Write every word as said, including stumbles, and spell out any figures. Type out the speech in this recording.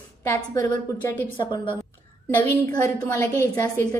त्याचबरोबर पुढच्या टिप्स आपण बघ. नवीन घर तुम्हाला घ्यायचं असेल तर.